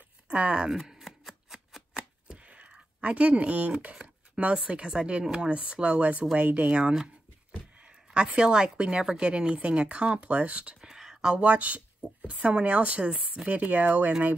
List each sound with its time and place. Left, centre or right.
0.3 s a woman's voice: centre
0.7 s shuffling cards: centre
6.3 s a woman's voice: centre